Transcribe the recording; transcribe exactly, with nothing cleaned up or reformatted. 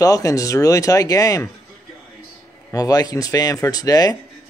Falcons is a really tight game. I'm a Vikings fan for today.